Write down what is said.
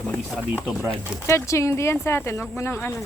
Mag-isa ka dito, Brad. Chaching, hindi yan sa atin. Huwag mo nang ano.